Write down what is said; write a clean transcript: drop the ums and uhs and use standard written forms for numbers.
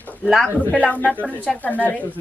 लाख रुपये लावणार पण विचार करणार आहे.